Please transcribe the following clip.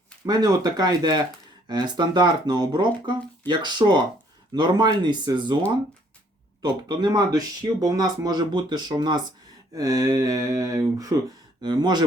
У мене отака йде стандартна обробка. Якщо нормальний сезон, тобто нема дощів, бо в нас може бути, що в нас може.